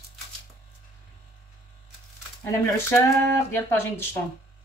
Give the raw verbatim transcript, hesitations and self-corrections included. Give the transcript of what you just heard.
أنا من العشاق ديال طاجين الشطون.